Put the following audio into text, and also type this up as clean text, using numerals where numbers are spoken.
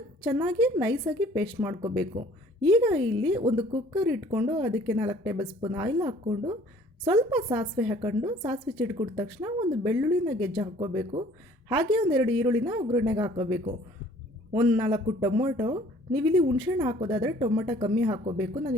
ಚೆನ್ನಾಗಿ ನೈಸಾಗಿ ಪೇಸ್ಟ್ ಮಾಡ್ಕೋಬೇಕು. ಈಗ ಇಲ್ಲಿ ಒಂದು ಕುಕ್ಕರ್ ಇಟ್ಕೊಂಡು ಅದಕ್ಕೆ 4 table spoon oil ಹಾಕ್ಕೊಂಡು ಸ್ವಲ್ಪ ಸಾಸಿವೆ ಹಾಕ್ಕೊಂಡು, ಸಾಸಿವೆ ಚಿಟ್ಕುಟ್ಟ ತಕ್ಷಣ ಒಂದು ಬೆಳ್ಳುಳ್ಳಿನ ಗೆಜ್ಜೆ ಹಾಕ್ಕೋಬೇಕು. ಹಾಗೆ ಒಂದೆರಡು ಈರುಳ್ಳಿನ ಒಗ್ಗರಣೆಗೆ ಹಾಕ್ಕೋಬೇಕು. ಒಂದು 4 ಟೊಮೊಟೊ. ನೀವಿಲ್ಲಿ ಹುಣಸೆಹಣ್ಣು ಹಾಕೋದಾದರೆ ಟೊಮೊಟೊ ಕಮ್ಮಿ ಹಾಕ್ಕೋಬೇಕು. ನಾನು.